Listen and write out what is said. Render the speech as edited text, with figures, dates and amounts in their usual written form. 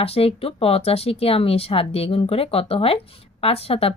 পাশে একটু 85কে আমি 7 দিয়ে গুণ করে কত হয়, 5 7।